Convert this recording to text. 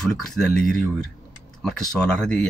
Fuli kartidaa la yiri, uu yidhi, markii soolaradii iyo.